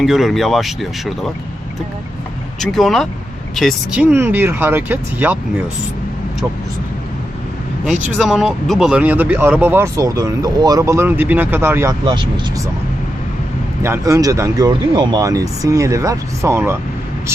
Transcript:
Görüyorum yavaşlıyor şurada bak. Tık. Evet. Çünkü ona keskin bir hareket yapmıyorsun. Çok güzel. Yani hiçbir zaman o dubaların ya da bir araba varsa orada önünde o arabaların dibine kadar yaklaşma hiçbir zaman. Yani önceden gördün ya o maniyi, sinyali ver sonra.